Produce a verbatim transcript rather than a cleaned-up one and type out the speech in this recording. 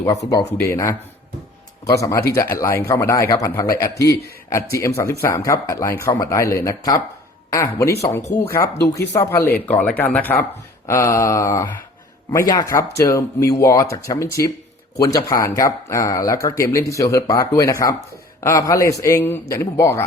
รือว่าฟุตบอลทูเดย์นะ ก็สามารถที่จะแอดไลน์เข้ามาได้ครับ ผ่านทางไลน์แอดที่ จี เอ็ม สามสิบสาม ครับ แอดไลน์เข้ามาได้เลยนะครับ อ่ะวันนี้ สอง คู่ครับ ดูคริสตัลพาเลซก่อนแล้วกันนะครับเอ่อ ไม่ยากครับ เจอมิลวอลจากแชมเปี้ยนชิพควรจะผ่านครับอ่าแล้วก็เกมเล่นที่เซลเฮิร์ตพาร์คด้วยนะครับอ่าพาเลซเองอย่างที่ผมบอกอ่ะ